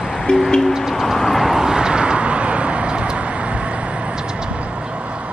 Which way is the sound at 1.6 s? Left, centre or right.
Centre.